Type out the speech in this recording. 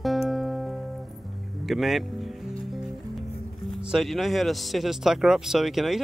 Good man. So do you know how to set his tucker up so he can eat